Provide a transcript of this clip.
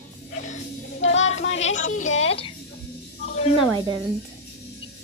But my bestie did. No, I didn't.